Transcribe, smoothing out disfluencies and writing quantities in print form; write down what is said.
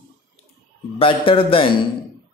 Better than.